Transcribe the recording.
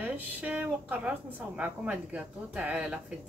وقررت نصاوب معكم هاد الكاطو تاع la fête.